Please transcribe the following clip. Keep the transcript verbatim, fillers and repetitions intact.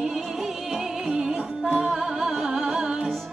Νύχτας.